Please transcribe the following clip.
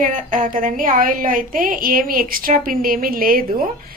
కదండి, ఆయిల్లో అయితే ఏమి ఎక్స్ట్రా పిండి ఏమీ లేదు.